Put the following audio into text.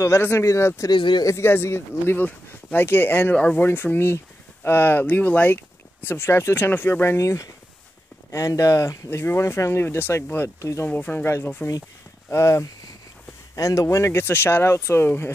So that is going to be enough of today's video. If you guys leave a like it and are voting for me, leave a like, subscribe to the channel if you're brand new, and if you're voting for him, leave a dislike, but please don't vote for him, guys. Vote for me. And the winner gets a shout out. So if